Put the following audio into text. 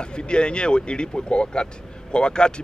Fidia yenyewe ilipwe kwa wakati. Kwa wakati.